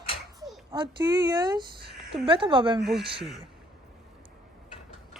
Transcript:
আতি, ইয়েস, তুমি ব্যথা পাবে আমি বলছি।